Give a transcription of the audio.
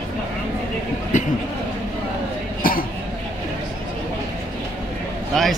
Guys.